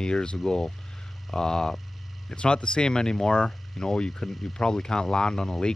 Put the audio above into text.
Years ago. It's not the same anymore. You know, you probably can't land on a lake.